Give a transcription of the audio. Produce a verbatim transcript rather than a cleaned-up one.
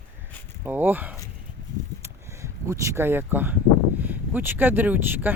О, кучка яка. Кучка-дрючка.